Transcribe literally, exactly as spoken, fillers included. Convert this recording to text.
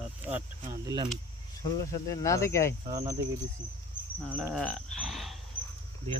সাত আট, হ্যাঁ দিলাম। ষোলোশো দিন না দেখে। হ্যাঁ, না দেখে দিছি। দুই।